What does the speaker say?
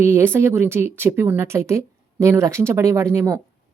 ఈ యేసయ్య గురించి చెప్పి ఉన్నట్లయితే నేను రక్షించబడేవాడినేమో.